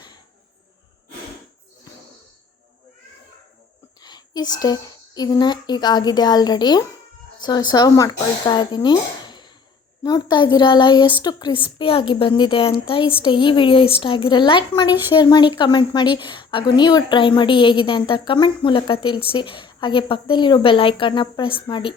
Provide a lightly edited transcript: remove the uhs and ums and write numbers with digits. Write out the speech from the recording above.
ಇಷ್ಟೇ, ಇದನ್ನು ಈಗ ಆಗಿದೆ already. So serve ಮಾಡ್ಕೊಳ್ತಾ ಇದ್ದೀನಿ. ನೋಡ್ತಾ ಇದ್ದೀರಲ್ಲ ಎಷ್ಟು ಕ್ರಿಸ್ಪಿಯಾಗಿ ಬಂದಿದೆ ಅಂತ. ಇಷ್ಟೇ. ಈ ವಿಡಿಯೋ ಇಷ್ಟ ಆಗಿದ್ರೆ ಲೈಕ್ ಮಾಡಿ, ಶೇರ್ ಮಾಡಿ, ಕಮೆಂಟ್ ಮಾಡಿ. ಹಾಗೂ ನೀವು ಟ್ರೈ ಮಾಡಿ ಹೇಗಿದೆ ಅಂತ ಕಮೆಂಟ್ ಮೂಲಕ ತಿಳಿಸಿ. ಹಾಗೆ ಪಕ್ಕದಲ್ಲಿರೋ ಬೆಲ್ ಐಕಾನ್ನ ಪ್ರೆಸ್ ಮಾಡಿ.